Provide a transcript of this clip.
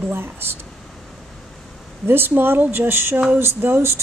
This model just shows those